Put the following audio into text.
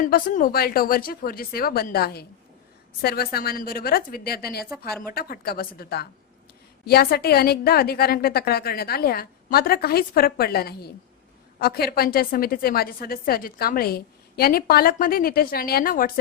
पासून mobile टॉवरची 4G सेवा बंद आहे. सर्वसामान्यांबरोबरच विद्यार्थ्यांना याचा फार मोठा फटका बसत होता. यासाठी अनेकदा अधिकाऱ्यांकडे तक्रार करण्यात आल्या, मात्र काहीच फरक पडला नाही. अखेर पंचायत समितीचे माजी सदस्य अजित कांबळे यांनी पालकमंत्री नितेश राणे यांना व्हॉट्सअप.